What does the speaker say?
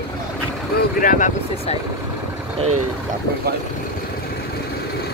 Vou gravar você sair. Eita, como vai?